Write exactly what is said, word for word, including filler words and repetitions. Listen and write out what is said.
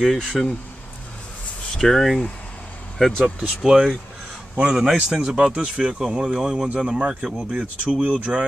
Steering, heads-up display. One of the nice things about this vehicle, and one of the only ones on the market, will be its two-wheel drive.